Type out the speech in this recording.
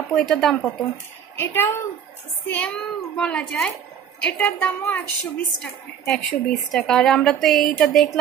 আপু, এটার দাম কত? এটাও সেম বলা যায়, এটার দামও 120 টাকা। 120 টাকা। আর আমরা তো এইটা দেখলাম।